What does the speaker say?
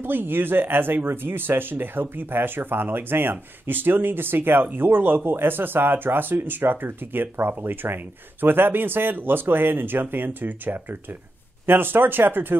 Use it as a review session to help you pass your final exam. You still need to seek out your local SSI Drysuit instructor to get properly trained. So with that being said, let's go ahead and jump into Chapter 2. Now to start Chapter 2